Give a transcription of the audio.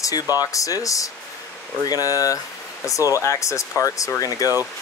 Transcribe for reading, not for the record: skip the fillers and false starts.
Two boxes. We're gonna, that's a little access part, so we're gonna go